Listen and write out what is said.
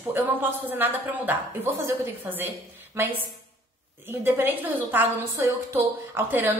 Eu não posso fazer nada pra mudar. Eu vou fazer o que eu tenho que fazer, mas independente do resultado, não sou eu que tô alterando.